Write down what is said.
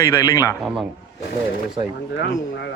இதை இல்லைங்களா? ஆமாங்க, விவசாயி.